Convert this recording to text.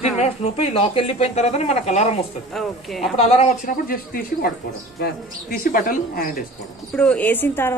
15 minutes లోపు ఈ lock వెళ్ళిపోయిన తర్వాత మనకు అలారం వస్తుంది. అప్పుడు అలారం వచ్చినప్పుడు జస్ట్ తీసి వాడుకోవడం, తీసి బట్టలు హ్యాండ్ వేసుకోవడం. ఇప్పుడు వేసిన తర్వాత.